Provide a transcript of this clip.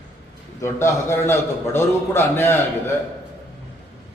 ದೊಡ್ಡ ಹಗರಣ ಇವತ್ತು ಬಡವರಿಗೂ ಕೂಡ ಅನ್ಯಾಯ ಆಗಿದೆ.